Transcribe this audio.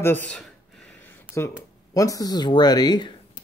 So once this is ready,